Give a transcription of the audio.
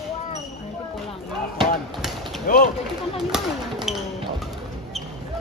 Nanti pulang. Yo. Itu kan lagi main tuh.